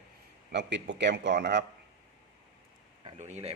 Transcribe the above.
ลองปิดโปรแกรมก่อนนะครับ ดูนี้เลย